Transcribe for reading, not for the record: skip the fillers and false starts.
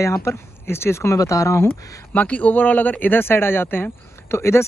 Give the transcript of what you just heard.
यहाँ पर, इस चीज़ को मैं बता रहा हूँ। बाकी ओवरऑल अगर इधर साइड आ जाते हैं तो इधर।